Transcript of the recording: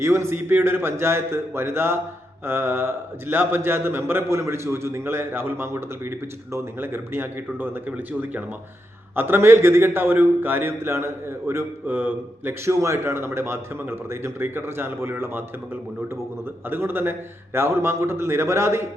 Even CPIയുടെ ഒരു പഞ്ചായത്ത് വനിതാ ജില്ലാ പഞ്ചായത്ത് മെമ്പറെ പോലും വിളിച്ചു ചോദിച്ചു, നിങ്ങളെ രാഹുൽ മാങ്കൂട്ടത്തിൽ പീഡിപ്പിച്ചിട്ടുണ്ടോ, നിങ്ങളെ ഗർഭിണിയാക്കിയിട്ടുണ്ടോ എന്നൊക്കെ വിളിച്ചു ചോദിക്കുകയാണ്. അത്രമേൽ ഗതികെട്ട ഒരു കാര്യത്തിലാണ്, ഒരു ലക്ഷ്യവുമായിട്ടാണ് നമ്മുടെ മാധ്യമങ്ങൾ, പ്രത്യേകിച്ചും ട്രീക്കട്ടർ ചാനൽ പോലെയുള്ള മാധ്യമങ്ങൾ മുന്നോട്ട് പോകുന്നത്. അതുകൊണ്ട് തന്നെ രാഹുൽ മാങ്കൂട്ടത്തിൽ നിരപരാധി.